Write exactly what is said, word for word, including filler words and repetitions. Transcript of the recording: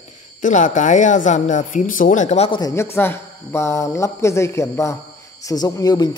Tức là cái dàn phím số này các bác có thể nhấc ra và lắp cái dây khiển vào sử dụng như bình.